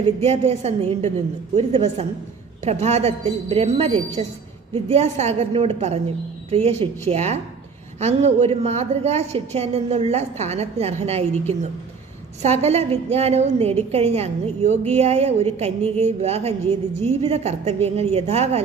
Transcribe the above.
വിദ്യാഭ്യാസം നീണ്ടുനിന്നു. ഒരു ദിവസം പ്രഭാതത്തിൽ ബ്രഹ്മരക്ഷസ് വിദ്യാസാഗരനോട് പറഞ്ഞു, പ്രിയ ശിഷ്യ, അങ്ങ് ഒരു മാതൃകാ ശിഷ്യനെന്നുള്ള സ്ഥാനത്തിനർഹനായിരിക്കുന്നു. സകല വിജ്ഞാനവും നേടിക്കഴിഞ്ഞ അങ്ങ് യോഗിയായ ഒരു കന്യകയെ വിവാഹം ചെയ്ത് ജീവിത കർത്തവ്യങ്ങൾ യഥാകാലം.